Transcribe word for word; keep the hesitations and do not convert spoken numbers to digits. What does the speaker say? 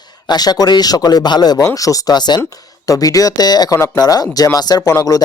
আশা করি সকলেই ভালো এবং সুস্থ আছেন। তো ভিডিওতে এখন আপনারা যে মাছের পোনাগুলো।